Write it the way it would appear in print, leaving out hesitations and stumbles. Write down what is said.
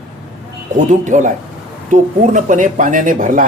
खोदून ठेवला आहे, तो पूर्णपणे पाण्याने भरला.